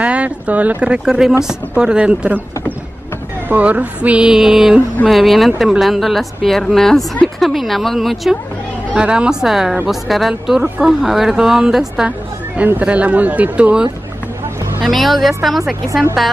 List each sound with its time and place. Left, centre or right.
0.0 s a woman's voice: centre
3.4 s speech: right
4.3 s a woman's voice: centre
8.9 s a woman's voice: centre
12.5 s speech: right
14.9 s speech: centre